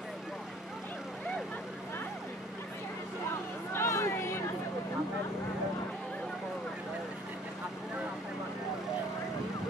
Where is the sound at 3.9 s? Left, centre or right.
Left.